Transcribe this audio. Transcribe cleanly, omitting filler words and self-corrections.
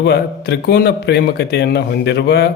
ತ್ರಿಕೋನ ಪ್ರೇಮ ಕಥೆಯನ್ನು ಹೊಂದಿರುವ.